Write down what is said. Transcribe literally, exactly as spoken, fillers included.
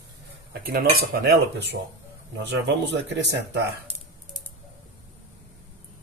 Aqui na nossa panela, pessoal, nós já vamos acrescentar.